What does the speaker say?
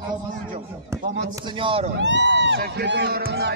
Pomoc ludziom, pomoc seniorom, wszelkiego rodzaju.